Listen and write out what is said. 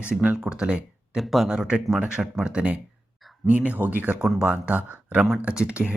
Signal ಕೊಡ್ತಾಳೆ. ತೆಪ್ಪನ rotate ಮಾಡೋಕ್ಕೆ start ಮಾಡ್ತಾನೆ. ನೀನೇ ಹೋಗಿ ಕರ್ಕೊಂಡು ಬಾ ಅಂತ ರಮಣ್ ಅಜಿತ್ಗೆ.